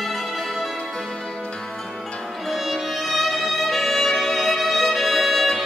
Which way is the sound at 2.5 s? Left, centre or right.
Centre.